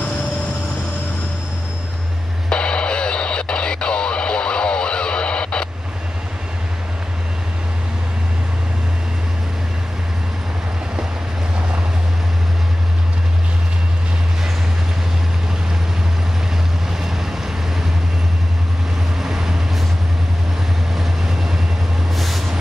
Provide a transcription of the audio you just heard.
S10G calling Foreman Holland over.